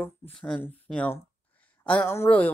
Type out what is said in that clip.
And, you know, I'm really